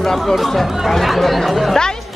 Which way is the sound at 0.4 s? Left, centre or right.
Centre.